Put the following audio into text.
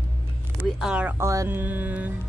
We are on.